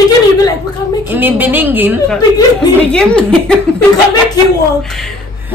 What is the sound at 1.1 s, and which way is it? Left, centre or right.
A woman's voice, centre.